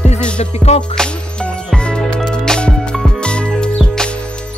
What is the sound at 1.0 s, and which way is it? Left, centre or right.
Music, centre.